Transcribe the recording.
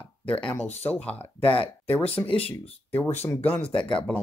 Their ammo so hot that there were some issues. There were some guns that got blown.